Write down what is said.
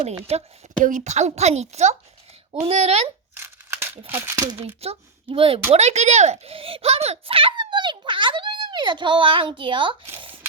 되겠죠? 여기 바둑판 있죠? 오늘은 이 바둑판도 있죠? 이번에 뭘 할 거냐면 바로 사슴볼링 바둑을 줍니다. 저와 함께요.